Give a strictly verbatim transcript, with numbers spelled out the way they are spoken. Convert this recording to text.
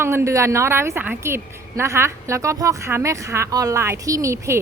เงินเดือนเนาะรัฐวิสาหกิจนะคะ แล้วก็พ่อค้าแม่ค้าออนไลน์ที่มีเพจ